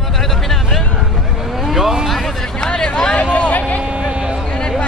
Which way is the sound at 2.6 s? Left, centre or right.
Centre.